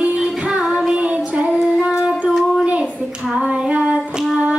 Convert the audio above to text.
था में चलना तूने सिखाया था।